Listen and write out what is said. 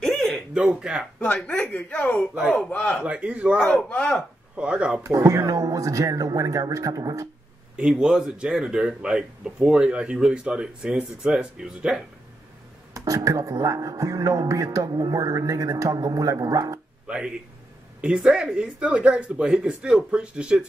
In. No cap. Like, nigga, yo, like, oh my. Like, each line. Oh my. Oh, I got a point. Who you know was a janitor when and got rich, cop the whip. He was a janitor, like, before he really started seeing success, he was a janitor. To pill off a lot. Who you know be a thug who will murder a nigga, then talk go move like Barack. Like, he's saying he's still a gangster, but he can still preach the shit to